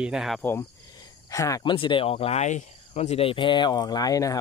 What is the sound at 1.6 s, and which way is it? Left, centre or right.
Speech, left.